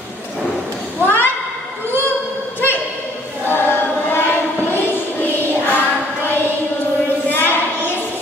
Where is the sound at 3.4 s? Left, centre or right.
Left.